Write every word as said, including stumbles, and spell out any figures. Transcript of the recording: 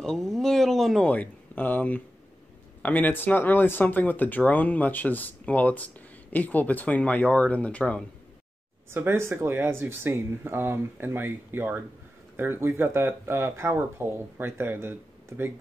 A little annoyed. Um, I mean, it's not really something with the drone much as, well, it's equal between my yard and the drone. So basically, as you've seen, um, in my yard, there we've got that uh, power pole right there, the, the big